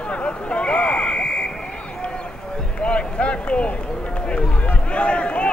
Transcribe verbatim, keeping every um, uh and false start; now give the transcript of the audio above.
Right, tackle.